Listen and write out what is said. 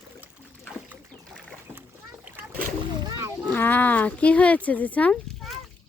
কি হয়েছে জিসান?